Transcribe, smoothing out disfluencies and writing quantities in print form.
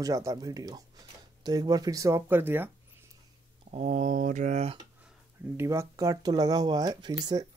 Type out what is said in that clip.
जाता वीडियो। तो एक बार फिर से ऑफ कर दिया और डिबग कार्ड तो लगा हुआ है, फिर से।